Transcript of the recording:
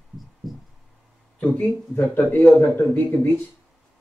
क्योंकि vector A और vector B के बीच।